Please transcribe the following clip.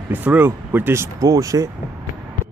We through with this bullshit.